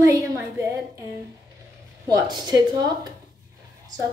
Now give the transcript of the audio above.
Lay in my bed and watch TikTok. So.